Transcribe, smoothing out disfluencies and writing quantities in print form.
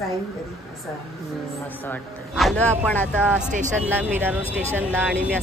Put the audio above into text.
मस्त वाटतं. आलो आपण आता स्टेशनला, मीरा रोड स्टेशनला आणि मी.